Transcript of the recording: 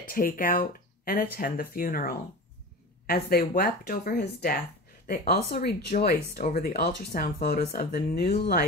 Takeout and attend the funeral. As they wept over his death, they also rejoiced over the ultrasound photos of the new life.